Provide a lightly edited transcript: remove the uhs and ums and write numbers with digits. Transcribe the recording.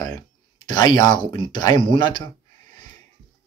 3 Jahre und 3 Monate.